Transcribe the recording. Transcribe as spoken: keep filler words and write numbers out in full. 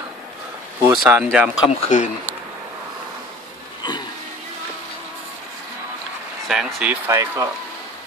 ปูซานยามค่ำคืน แสงสีไฟก็